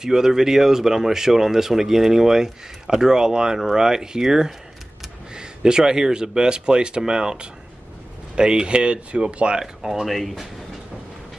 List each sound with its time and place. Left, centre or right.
0.0 s speech: centre
9.6 s speech: centre